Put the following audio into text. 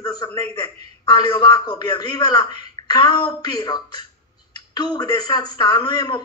Da sam negde, ali ovako objavljivala, kao Pirot. Tu gde sad stanujemo.